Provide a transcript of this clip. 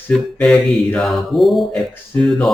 빼기 1하고 x.